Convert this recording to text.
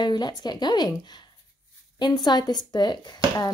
So let's get going. Inside this book,